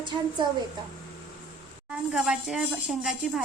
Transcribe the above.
छान चव येतं. छान गवारच्या शेंगाची भाजी.